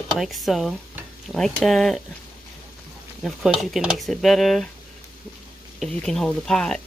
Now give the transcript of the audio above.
Like so, like that. And of course you can mix it better if you can hold the pot.